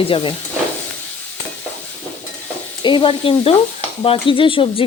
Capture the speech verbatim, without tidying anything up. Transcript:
যাবে। এইবার কিন্তু বাকি যে সবজি।